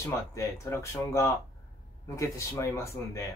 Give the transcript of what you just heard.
しまってトラクションが抜けてしまいますんで。